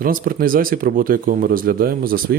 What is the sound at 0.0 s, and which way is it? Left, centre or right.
Speech, right.